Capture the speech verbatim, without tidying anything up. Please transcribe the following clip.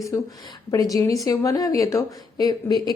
આપણે ઝીણી સેવ બનાવીએ તો એ બે.